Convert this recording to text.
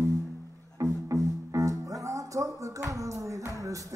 When I talk to God, I don't understand.